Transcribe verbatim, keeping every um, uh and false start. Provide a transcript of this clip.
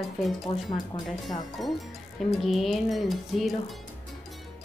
Face wash ಮಾಡಿಕೊಂಡ್ರೆ ಸಾಕು, ನಿಮಗೇನು ಝೀರೋ.